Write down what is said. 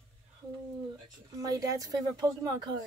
Ooh, my dad's favorite Pokemon card.